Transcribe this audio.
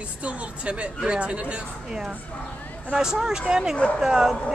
She's still a little timid, very tentative. Yeah. And I saw her standing with the